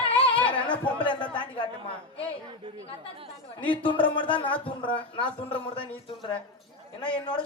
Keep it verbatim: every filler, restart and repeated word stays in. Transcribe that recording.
வேற என்ன பொம்பளை இருந்தா தாண்டி காட்டுமா? ஏய், எங்க அத்தாச்சி தாண்டி வாடா. நீ துண்டுற மாதிரி தான் நான் துண்டுறேன், நான் துண்டுற மாதிரி தான் நீ துண்டுற. ஏன்னா என்னோட.